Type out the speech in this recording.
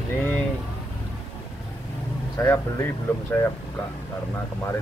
Ini saya beli belum saya buka karena kemarin.